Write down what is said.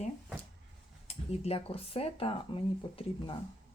І для корсета мені потрібна.